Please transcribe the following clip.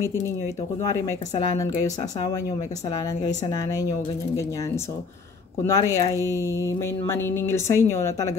Gamitin ninyo ito. Kunwari may kasalanan kayo sa asawa nyo, may kasalanan kayo sa nanay nyo, ganyan-ganyan. So, kunwari ay may maniningil sa inyo na talaga.